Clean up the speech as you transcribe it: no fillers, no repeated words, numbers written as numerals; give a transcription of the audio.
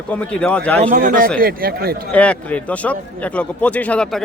কমে কি দেওয়া যায়? সুযোগ আছে? এক রেট, এক রেট। এক রেট। দর্শক, 1,25,000 টাকা।